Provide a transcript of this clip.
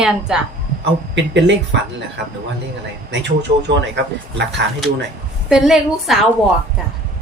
นจ้ะ เอาเป็นเลขฝันเหรอครับ หรือว่าเลขอะไรไหนโชว์โชว์โชว์หน่อยครับ หลักฐานให้ดูหน่อย เป็นเลขลูกสาวบอกจ้ะ